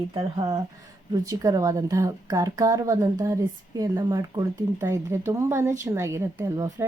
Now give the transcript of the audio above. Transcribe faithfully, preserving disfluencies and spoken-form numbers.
ಈ ತರಹ ರುಚಿಕರವಾದಂತಹ ಖಾರ ಖಾರವಾದಂತಹ ರೆಸಿಪಿಯನ್ನು ಮಾಡ್ಕೊಂಡು ತಿಂತಾ ಇದ್ದರೆ ತುಂಬಾ ಚೆನ್ನಾಗಿರುತ್ತೆ ಅಲ್ವಾ ಫ್ರೆಂಡ್ಸ್?